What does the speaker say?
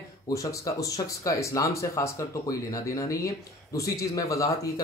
उस शख्स का इस्लाम से ख़ासकर तो कोई लेना देना नहीं है। दूसरी चीज़ मैं वजाहत ये।